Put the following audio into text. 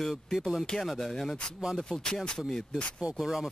People in Canada, and it's a wonderful chance for me, this Folklorama.